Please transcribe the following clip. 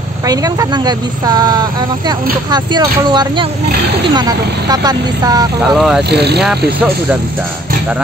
Pak, ini kan karena nggak bisa, maksudnya untuk hasil keluarnya nanti itu gimana dong? Kapan bisa keluar? Kalau hasilnya besok sudah bisa, karena